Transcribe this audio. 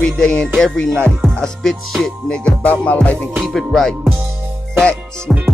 Every day and every night. I spit shit, nigga, about my life and keep it right. Facts, nigga.